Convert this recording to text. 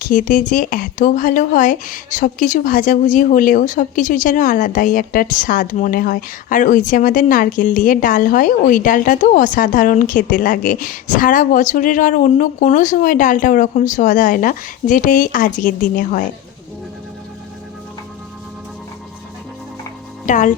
খেতে যে এত ভালো হয়, সব কিছু ভাজাভুজি হলেও সব কিছু যেন আলাদাই একটা স্বাদ মনে হয়। আর ওই যে আমাদের নারকেল দিয়ে ডাল হয়, ওই ডালটা তো অসাধারণ খেতে লাগে। সারা বছরের আর অন্য কোনো সময় ডালটা ওরকম স্বাদ হয় না, যেটা এই আজকের দিনে হয়। ডাল।